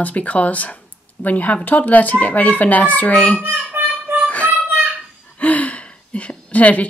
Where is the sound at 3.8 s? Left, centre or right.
Right.